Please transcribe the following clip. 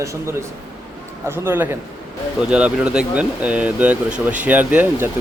সুন্দর হয়েছে, আর সুন্দর লেখেন। তো যারা ভিডিওটা দেখবেন দয়া করে সবাই শেয়ার দিয়ে যাতে।